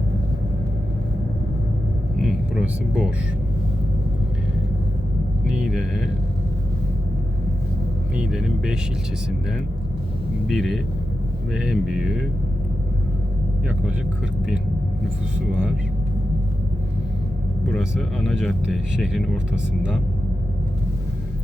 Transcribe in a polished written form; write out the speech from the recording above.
Burası Bor. Niğde'nin 5 ilçesinden biri ve en büyüğü, yaklaşık 40 bin nüfusu var. Burası ana cadde, şehrin ortasında.